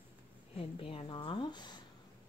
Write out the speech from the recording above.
Headband off.